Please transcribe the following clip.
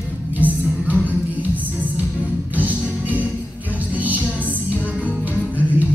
Вместе много месяцев, каждый день, каждый час я бы повторил.